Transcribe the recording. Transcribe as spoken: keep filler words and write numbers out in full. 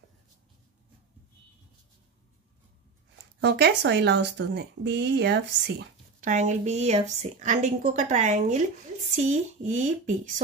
Okay, so ఇలా వస్తుంది BFC, triangle BFC and ఇంకొక triangle CEP. So.